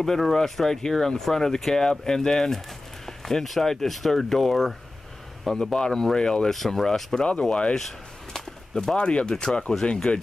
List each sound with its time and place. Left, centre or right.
0.0 s speech: centre
5.5 s speech: centre
6.5 s speech: centre
8.7 s speech: centre